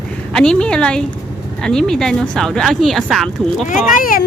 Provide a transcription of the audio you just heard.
อันนี้มีอะไร อันนี้มีไดโนเสาร์ด้วยเอานี่เอาสามถุงก็พอ ก็อย่า